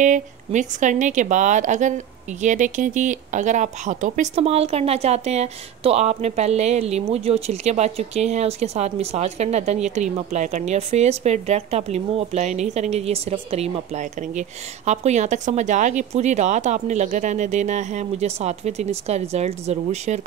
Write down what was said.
Mix करने के बाद अगर ये देखें जी, अगर आप हाथों पे इस्तेमाल करना चाहते हैं तो आपने पहले लीमू जो छिलके बच चुके हैं उसके साथ मसाज करना है, then ये क्रीम अप्लाई करनी है। और फेस पे डायरेक्ट आप लीमू अप्लाई नहीं करेंगे, ये सिर्फ क्रीम अप्लाई करेंगे। आपको यहाँ तक समझ आया कि पूरी रात आपने लगे रहने देना है। मुझे 7वें दिन इसका रिज़ल्ट ज़रूर शेयर।